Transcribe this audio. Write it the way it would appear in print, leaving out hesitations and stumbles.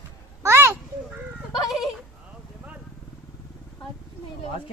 ओए।